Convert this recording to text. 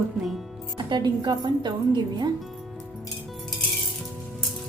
होत नाही. आता डिंक आपण तळून घेऊया.